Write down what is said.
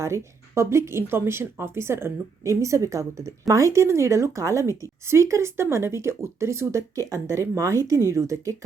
Public information officer ಅನ್ನು ನೇಮಿಸಬೇಕಾಗುತ್ತದೆ. ಮಾಹಿತಿಯನ್ನು ನೀಡಲು ಕಾಲಮಿತಿ. ಸ್ವೀಕರಿಸಿದ ಮನವಿಗೆ ಉತ್ತರಿಸುವುದಕ್ಕೆ, ಅಂದರೆ ಮಾಹಿತಿ ನೀಡುವುದಕ್ಕೆ.